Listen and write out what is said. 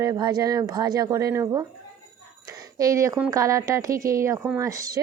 ভাজা ভাজা করে নেব। এই দেখুন কালারটা ঠিক এই রকম আসছে।